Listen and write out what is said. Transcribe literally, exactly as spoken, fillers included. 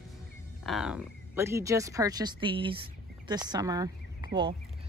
Um, but he just purchased these this summer. Well,